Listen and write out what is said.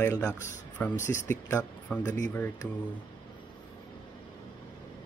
Bile ducts from cystic duct from the liver to.